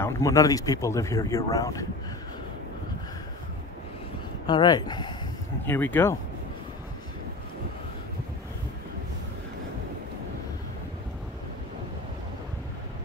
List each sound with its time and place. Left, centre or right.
0.0 s speech: centre
4.5 s speech: centre